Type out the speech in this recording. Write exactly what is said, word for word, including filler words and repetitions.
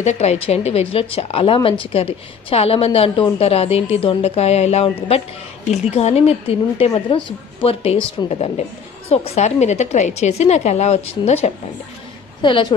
అయితే ట్రై చేయండి. వెజ్లో చాలా మంచి కర్రీ. చాలామంది అంటూ ఉంటారు అదేంటి దొండకాయ ఎలా ఉంటుంది, బట్ ఇది కానీ మీరు తినుంటే మాత్రం సూపర్ టేస్ట్ ఉంటుందండి. సో ఒకసారి మీరైతే ట్రై చేసి నాకు ఎలా వచ్చిందో చెప్పండి. సో ఇలా.